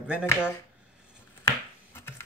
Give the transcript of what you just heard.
Vinegar.